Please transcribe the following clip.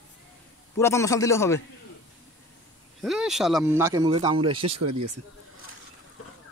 পুরাতন মশাল দিলেও হবে। শালাম নাকে মুখে কামড়ে শেষ করে দিয়েছে।